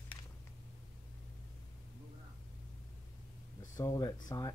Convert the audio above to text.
The soul that